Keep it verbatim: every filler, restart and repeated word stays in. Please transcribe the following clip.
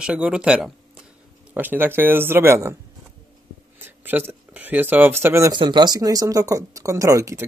Naszego routera. Właśnie tak to jest zrobione. Przez, jest to wstawione w ten plastik, no i są to kontrolki. Tak.